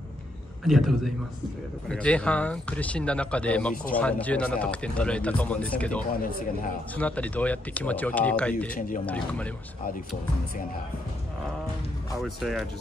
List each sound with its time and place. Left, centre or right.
0.7 s speech: centre
8.7 s speech: left
9.0 s speech: centre
12.2 s speech: centre